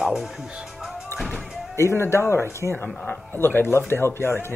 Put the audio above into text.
Dollar piece. Even $1, I can't. Look, I'd love to help you out. I can't.